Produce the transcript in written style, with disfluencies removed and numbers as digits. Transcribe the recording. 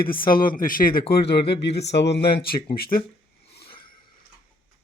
Salon şeyde, koridorda, biri salondan çıkmıştı.